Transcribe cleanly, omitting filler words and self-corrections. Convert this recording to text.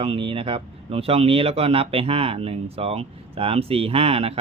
องนี้นะครับ ลงช่องนี้แล้วก็นับไป 5 1 2 3 4 5 นะครั